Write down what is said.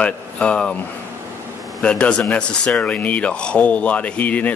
But that doesn't necessarily need a whole lot of heat in it.